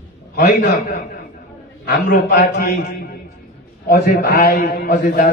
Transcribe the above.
होइन, हाम्रो पार्टी अझै भाइ अझै।